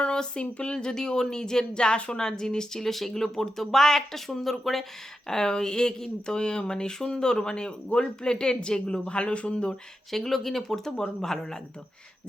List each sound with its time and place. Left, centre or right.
0.0 s speech: left
2.1 s speech: centre
5.3 s speech: centre
10.1 s speech: centre